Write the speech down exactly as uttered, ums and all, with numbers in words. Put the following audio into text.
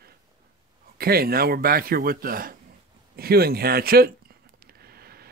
Okay, now we're back here with the hewing hatchet.